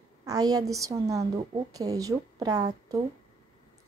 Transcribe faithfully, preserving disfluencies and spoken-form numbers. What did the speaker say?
Aí adicionando o queijo prato.